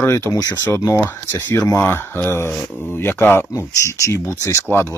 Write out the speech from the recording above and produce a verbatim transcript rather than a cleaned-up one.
Тому що все одно ця фірма, е, яка, ну, чий був цей склад,